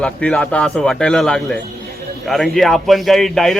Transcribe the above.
लागतील आता असं वाटायला लागलंय, कारण की आपण काही डायरेक्ट.